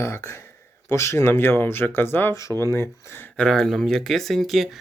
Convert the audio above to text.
Так, по шинам я вам вже казав, що вони реально м'якесенькі.